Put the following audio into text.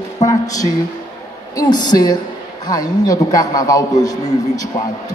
Pra ti em ser rainha do Carnaval 2024?